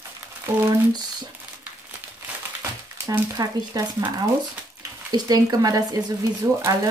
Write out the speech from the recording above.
Und dann packe ich das mal aus. Ich denke mal, dass ihr sowieso alle